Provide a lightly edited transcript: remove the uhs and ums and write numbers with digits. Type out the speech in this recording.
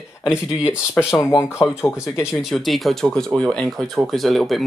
And if you do, you get to special summon one Code Talker, so it gets you into your Decode Talkers or your Encode Talkers a little bit